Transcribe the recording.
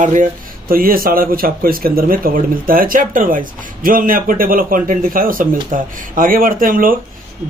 तो ये सारा कुछ आपको इसके अंदर में कवर्ड मिलता है चैप्टर वाइज। जो हमने आपको table of content दिखाया वो सब मिलता है। आगे बढ़ते हैं हम लोग।